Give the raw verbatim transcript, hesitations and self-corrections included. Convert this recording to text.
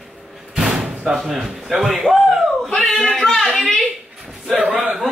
Stop playing with me. That wasn't even Woo! Put it in the dryer, Diddy. Say, bro.